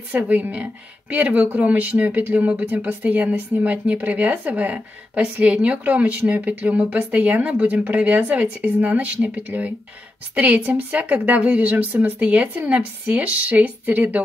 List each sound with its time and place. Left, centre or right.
0.3 s speech: right